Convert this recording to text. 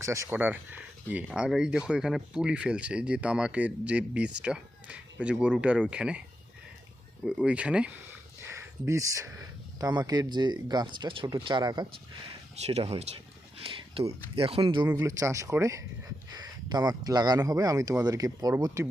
চাষ করার ইয়ে। আর এই দেখো এখানে পুলি ফেলছে, এই যে তামাকের যে বীজটা, ওই যে গরুটার ওইখানে বীজ, তামাকের যে গাছটা, ছোট চারা গাছ, সেটা হয়েছে। তো এখন জমিগুলো চাষ করে তামাক লাগানো হবে। আমি তোমাদেরকে পরবর্তী।